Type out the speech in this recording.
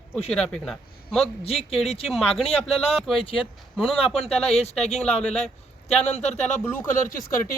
उशिरा पिकणार. मग जी केळीची मागणी आपल्याला शिकवायची आहे म्हणून आपण त्याला एज टॅगिंग लावलेलं आहे. त्यानंतर त्याला ब्लू कलरची स्कर्टिंग.